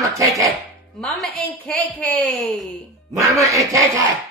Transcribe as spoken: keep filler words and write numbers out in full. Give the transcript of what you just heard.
K K. Mama and K K. Mama and K K.